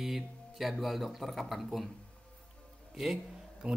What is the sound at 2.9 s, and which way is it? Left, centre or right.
Speech, centre.